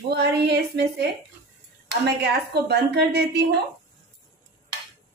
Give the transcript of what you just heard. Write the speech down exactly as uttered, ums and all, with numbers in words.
वो आ रही है इसमें से। अब मैं गैस को बंद कर देती हूँ।